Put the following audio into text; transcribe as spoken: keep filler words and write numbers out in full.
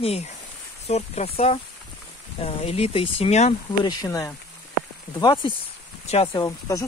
Сорт краса, элита из семян выращенная. двадцать, сейчас я вам скажу.